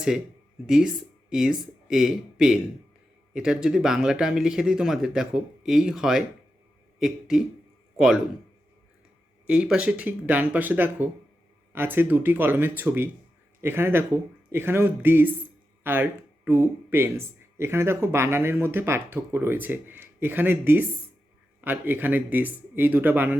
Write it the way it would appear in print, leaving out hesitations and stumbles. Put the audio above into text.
This is a pen. এটার যদি বাংলাটা আমি লিখে দিই তোমাদের, দেখো, এই হয় একটি কলম। এই পাশে ঠিক ডান পাশে দেখো আছে দুটি কলমের ছবি। এখানে দেখো, এখানেও this R two pens. এখানে দেখো বানানের মধ্যে পার্থক্য রয়েছে। এখানে দিস আর এখানে দিস, এই দুটো বানান।